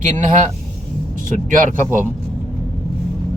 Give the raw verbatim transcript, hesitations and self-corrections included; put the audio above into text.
กินนะฮะ สุดยอดครับผม